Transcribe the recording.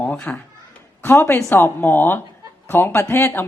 ค่ะ เขาไปสอบหมอของประเทศอ